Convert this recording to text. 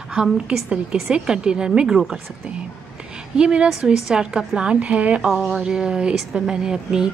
हम किस तरीके से कंटेनर में ग्रो कर सकते हैं। ये मेरा स्विस चार्ड का प्लांट है और इस पर मैंने अपनी